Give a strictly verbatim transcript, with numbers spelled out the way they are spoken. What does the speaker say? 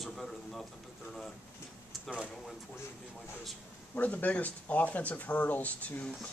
Are better than nothing, but they're not, they're not gonna win for you in a game like this. What are the biggest offensive hurdles to